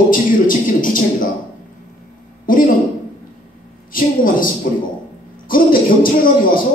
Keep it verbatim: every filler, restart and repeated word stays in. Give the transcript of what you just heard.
법치주의를 지키는 주체입니다. 우리는 신고만 했을 뿐이고, 그런데 경찰관이 와서.